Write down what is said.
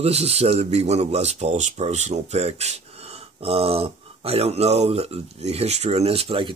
This is said to be one of Les Paul's personal picks. I don't know the history on this, but I could